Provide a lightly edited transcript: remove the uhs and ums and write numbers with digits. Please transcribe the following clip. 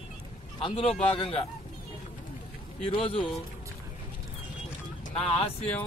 అందులో భాగంగా ఈరోజు నా ఆశయం.